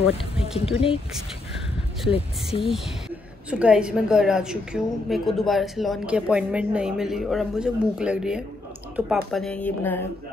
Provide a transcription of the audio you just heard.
What I can do next, so let's see. So guys, मैं घर आ चुकी हूँ। मेरे को दोबारा सैलून की अपॉइंटमेंट नहीं मिली और अब मुझे भूख लग रही है, तो पापा ने ये बनाया।